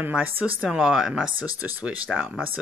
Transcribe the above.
My sister-in-law and my sister switched out. My